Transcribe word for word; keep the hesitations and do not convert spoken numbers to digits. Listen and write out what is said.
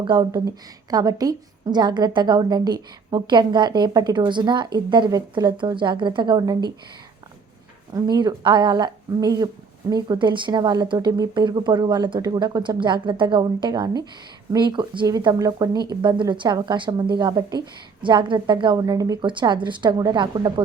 ఉంటుంది. కాబట్టి జాగ్రత్తగా ఉండండి. ముఖ్యంగా రేపటి రోజున ఇద్దరు వ్యక్తులతో జాగ్రత్తగా ఉండండి. మీరు అలా మీ మీకు తెలిసిన వాళ్ళతోటి, మీ పొరుగు పొరుగు వాళ్ళతోటి కూడా కొంచెం జాగ్రత్తగా ఉంటే కానీ మీకు జీవితంలో కొన్ని ఇబ్బందులు వచ్చే అవకాశం ఉంది. కాబట్టి జాగ్రత్తగా ఉండండి. మీకు వచ్చే అదృష్టం కూడా రాకుండా పోతుంది.